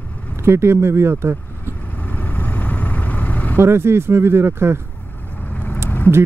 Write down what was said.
KTM में भी आता है, और ऐसे ही इसमें भी दे रखा है।